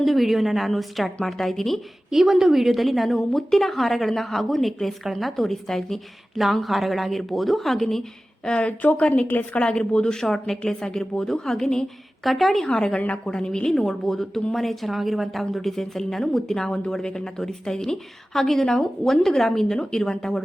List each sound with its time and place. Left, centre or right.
0.0 s a woman's voice: centre
2.0 s a woman's voice: centre
8.4 s a woman's voice: left
8.8 s a woman's voice: left
10.2 s a woman's voice: centre
12.2 s a woman's voice: centre
12.6 s a woman's voice: centre
13.7 s a woman's voice: centre
16.6 s a woman's voice: centre